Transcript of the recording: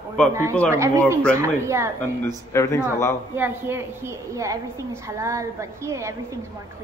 But people are more friendly. Yeah. And everything's halal. Yeah, here, yeah, everything is halal, but here everything's more clean.